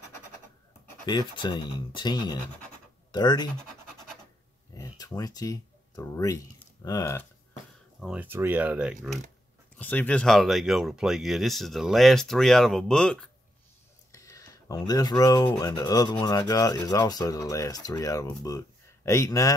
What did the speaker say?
15, 10, 30, and 23. All right. Only 3 out of that group. Let's see if this Holiday Gold will play good. This is the last 3 out of a book on this row, and the other one I got is also the last 3 out of a book. 8, 9.